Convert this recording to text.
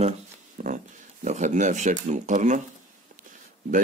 لو خدناها في شكل مقارنة.